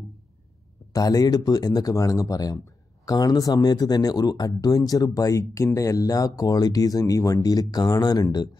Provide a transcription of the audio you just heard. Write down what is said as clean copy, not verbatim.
തലയെടുപ്പ് എന്നൊക്കെ വേണമെങ്കിൽ പറയാം. കാണുന്ന സമയത്ത് തന്നെ ഒരു അഡ്വഞ്ചർ ബൈക്കിന്റെ എല്ലാ ക്വാളിറ്റീസും ഈ വണ്ടിയിൽ കാണാനുണ്ട്.